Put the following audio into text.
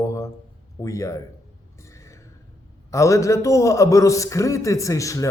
Бога у яві. Але для того, аби розкрити цей шлях,